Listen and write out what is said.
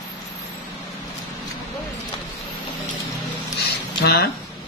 Ha?